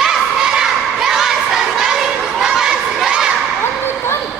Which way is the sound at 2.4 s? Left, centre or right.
Centre.